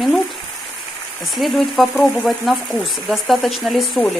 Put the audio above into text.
Минут следует попробовать на вкус, достаточно ли соли.